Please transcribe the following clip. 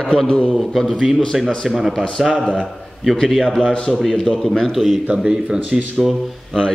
Cuando vimos en la semana pasada, yo quería hablar sobre el documento y también Francisco.